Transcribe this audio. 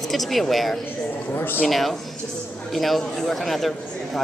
It's good to be aware. Of course. You know, you work on other